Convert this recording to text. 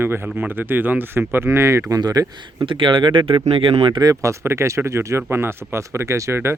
Help ಮಾಡ್ತೈತಿ. ಇದೊಂದು ಸಿಂಪರ್ನೇ ಇಟ್ಕೊಂಡವ್ರಿ. ಮತ್ತು ಕೆಳಗಡೆ ಡ್ರಿಪ್ನಾಗ ಏನು ಮಾಡಿರಿ, ಫಾಸ್ಫರಿಕ್ ಆ್ಯಸಿಡ್ 0 0 50 phosphoric acid.